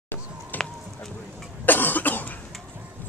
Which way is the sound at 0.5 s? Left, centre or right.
Left.